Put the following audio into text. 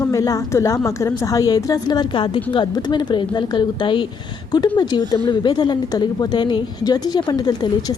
ఎలా తుల, మకరం సహా ఈ 5 రాశుల వారికి ఆర్థికంగా అద్భుతమైన ప్రయోజనాలు కలుగుతాయి. కుటుంబ జీవితంలో విభేదాలన్నీ తొలగిపోతాయని జ్యోతిష పండితులు తెలియజేస్తున్నారు.